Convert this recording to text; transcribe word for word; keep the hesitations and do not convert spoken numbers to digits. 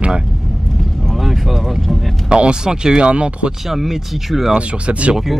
Ouais. Alors là, il faudra retourner. Alors on sent qu'il y a eu un entretien méticuleux hein, sur cette Scirocco.